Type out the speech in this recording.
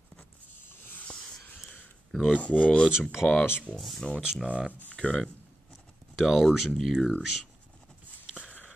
You're like, well, that's impossible. No, it's not. Okay. Dollars and years.